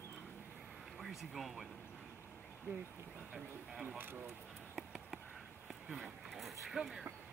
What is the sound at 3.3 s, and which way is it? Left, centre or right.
Speech, centre.